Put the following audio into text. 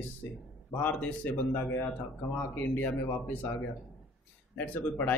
से, बाहर देश से बंदा गया था, कमा के इंडिया में वापस आ गया, नेट से कोई पढ़ाई।